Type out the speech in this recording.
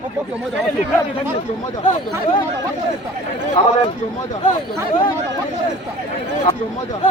Fuck your mother also. Fuck your mother. Fuck your mother. আমাদের Your mother. Your mother.